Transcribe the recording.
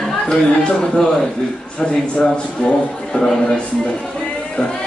그럼 이제 좀부터 이제 사진 세 장 찍고 돌아가도록 하겠습니다. 자.